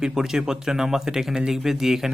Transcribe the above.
পরিচয়পত্রের নাম্বার সেটা এখানে লিখবে, দিয়ে এখানে।